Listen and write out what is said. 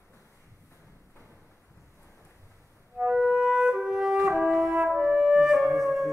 (no speech)